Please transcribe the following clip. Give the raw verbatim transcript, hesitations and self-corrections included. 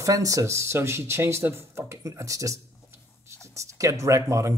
Fences. So she changed the fucking... It's just... Get wrecked, modern.